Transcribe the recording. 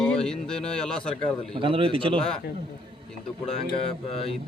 ಹಿಂದಿನ ಎಲ್ಲ ಸರ್ಕಾರದಲ್ಲಿ ಹಿಂದೂ ಕೂಡ ಹಂಗ.